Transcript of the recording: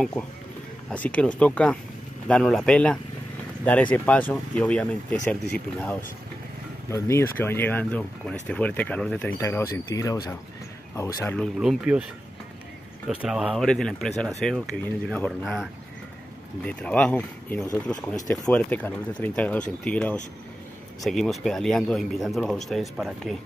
Así que nos toca darnos la pela, dar ese paso y obviamente ser disciplinados. Los niños que van llegando con este fuerte calor de 30 grados centígrados a usar los columpios, los trabajadores de la empresa El Aseo que vienen de una jornada de trabajo, y nosotros con este fuerte calor de 30 grados centígrados seguimos pedaleando e invitándolos a ustedes para que